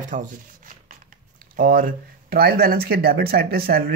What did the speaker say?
और trial balance के debit side पे सैलरी।